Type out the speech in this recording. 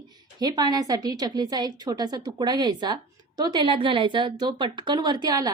हे पाहण्यासाठी चकलीचा एक छोटासा तुकडा घ्यायचा, तो तेलात घालायचा. जो पटकन वरती आला.